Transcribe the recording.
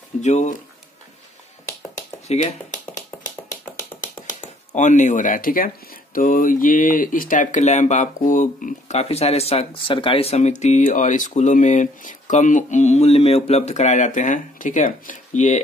जो, ठीक है, ऑन नहीं हो रहा है, ठीक है। तो ये इस टाइप के लैंप आपको काफ़ी सारे सरकारी समिति और स्कूलों में कम मूल्य में उपलब्ध कराए जाते हैं, ठीक है। ये।